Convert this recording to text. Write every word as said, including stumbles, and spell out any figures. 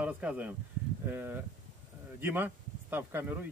Рассказываем. Дима, ставь камеру.